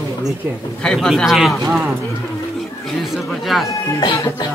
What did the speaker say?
नीचे। नीचे। हाँ। 350। 350।